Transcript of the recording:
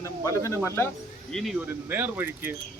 വലുതിനുമല്ല, ഇനി ഒരു നേർവഴിക്ക്.